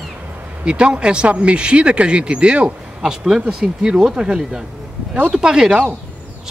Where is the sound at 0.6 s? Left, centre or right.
Centre.